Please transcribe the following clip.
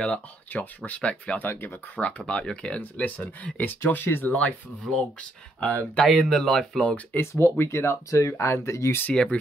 Like, oh, Josh, respectfully, I don't give a crap about your kittens. Listen, it's Josh's life vlogs, day in the life vlogs. It's what we get up to, and you see everything.